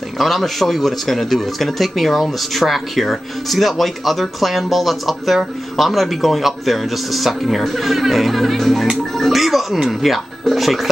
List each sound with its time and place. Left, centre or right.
0.2 s speech: centre